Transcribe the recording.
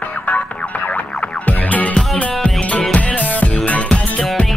Work it harder, make it better, do it faster.